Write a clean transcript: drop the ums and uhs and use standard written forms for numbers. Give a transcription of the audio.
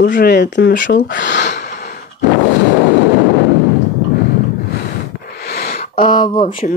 Уже это нашел. В общем,